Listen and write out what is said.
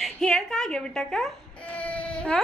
Hair कहाँ गया बेटा का? हाँ?